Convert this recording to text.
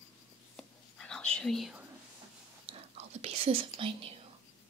And I'll show you all the pieces of my new